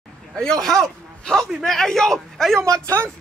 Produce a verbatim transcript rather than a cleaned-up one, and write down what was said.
Hey, yo, help! Help me, man. Hey, yo! Hey, yo, my tongue.